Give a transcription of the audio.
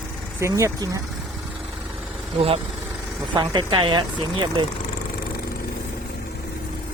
เสียงเงียบจริงฮะ ดูครับ มาฟังใกล้ๆฮะเสียงเงียบเลย